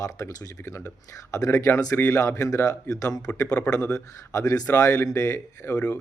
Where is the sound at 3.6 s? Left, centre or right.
Left.